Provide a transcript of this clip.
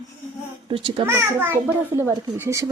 వృశ్చికం, మకరం, కుంభరాశుల వారికి విశేషమైన.